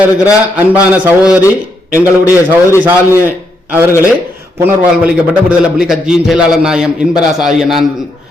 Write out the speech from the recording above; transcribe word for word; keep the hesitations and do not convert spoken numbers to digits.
இருக்கிற அன்பான சகோதரி, எங்களுடைய சகோதரி சாலினி அவர்களே, புனர்வாழ்வளிக்கப்பட்ட விடுதலை புலி கட்சியின் செயலாளர் நாயகம் இன்பராசா ஆகிய நான்.